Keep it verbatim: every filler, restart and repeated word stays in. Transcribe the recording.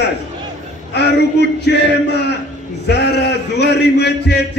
Ari kuchema nzara zuva rimwe chete.